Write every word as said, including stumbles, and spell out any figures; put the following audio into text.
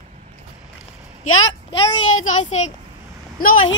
Yep, there he is, I think. No, I hear.